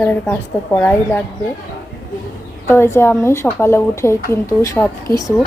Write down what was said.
কাজ তো করাই লাগবে। তো এই যে আমি সকালে উঠেই কিন্তু সব কিছু।